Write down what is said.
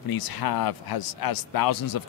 Companies have, as thousands of